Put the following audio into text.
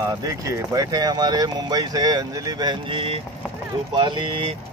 देखिए बैठे हैं हमारे मुंबई से अंजलि बहन जी, रूपाली।